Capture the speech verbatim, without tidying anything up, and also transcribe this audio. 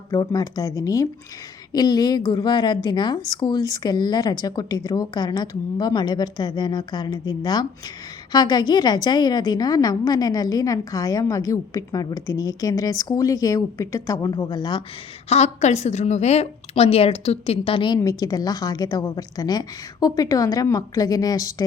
Upload ಮಾಡ್ತಾಯಿದ್ದೀನಿ. ಇಲ್ಲಿ ಗುರುವಾರದ ದಿನ ಸ್ಕೂಲ್ಸ್ಗೆಲ್ಲ ರಜೆ ಕೊಟ್ಟಿದ್ದರು, ಕಾರಣ ತುಂಬ ಮಳೆ ಬರ್ತಾಯಿದೆ ಅನ್ನೋ ಕಾರಣದಿಂದ. ಹಾಗಾಗಿ ರಜೆ ಇರೋ ದಿನ ನಮ್ಮ ಮನೆಯಲ್ಲಿ ನಾನು ಖಾಯಮಾಗಿ ಉಪ್ಪಿಟ್ಟು ಮಾಡಿಬಿಡ್ತೀನಿ. ಏಕೆಂದರೆ ಸ್ಕೂಲಿಗೆ ಉಪ್ಪಿಟ್ಟು ತಗೊಂಡು ಹೋಗಲ್ಲ, ಹಾಕಿ ಕಳಿಸಿದ್ರು ಒಂದು ಎರಡು ತುತ್ತು ತಿಂತಾನೆ, ಇನ್ನು ಮಿಕ್ಕಿದೆಲ್ಲ ಹಾಗೆ ತೊಗೊಬರ್ತಾನೆ. ಉಪ್ಪಿಟ್ಟು ಅಂದರೆ ಮಕ್ಳಿಗೇ ಅಷ್ಟೇ.